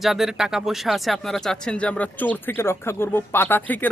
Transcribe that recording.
যাদের টাকা পয়সা আছে আপনারা চাচ্ছেন যে আমরা চোর থেকে রক্ষা করব, পাতা থেকে।